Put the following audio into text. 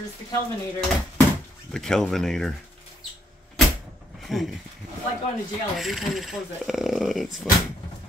Here's the Kelvinator. The Kelvinator. It's like going to jail every time you close it. Oh, it's funny.